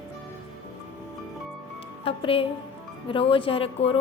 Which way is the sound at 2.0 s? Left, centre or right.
Centre.